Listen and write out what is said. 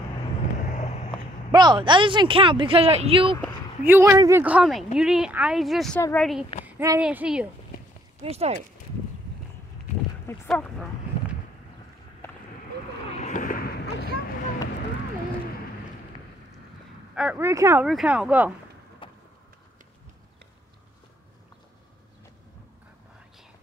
Bro, that doesn't count because you weren't even coming. You didn't. I just said ready and I didn't see you. Restart. Like fuck, bro. I counted on time. Alright, recount, go.